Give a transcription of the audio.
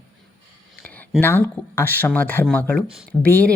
ನಾಲ್ಕು ಆಶ್ರಮ ಧರ್ಮಗಳು ಬೇರೆ.